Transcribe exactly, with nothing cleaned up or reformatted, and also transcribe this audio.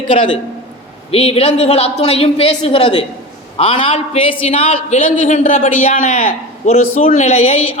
இருக்கிறது. வி விலங்குகள் அத்துணையும் பேசுகிறது. ஆனால் பேசினால் விளங்குகின்றபடியான ஒரு சூழ்நிலையை.